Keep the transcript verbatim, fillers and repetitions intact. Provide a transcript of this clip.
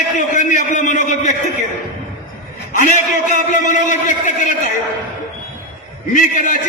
लोकांनी आपलं मनोगत व्यक्त केलं, अनेक लोक आपलं मनोगत व्यक्त करत आहेत. मी कदाचित.